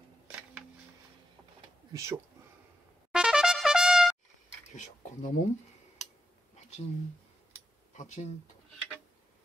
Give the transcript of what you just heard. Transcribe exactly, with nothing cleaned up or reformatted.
よいしょ。よいしょ、こんなもん。パチン、パチンと。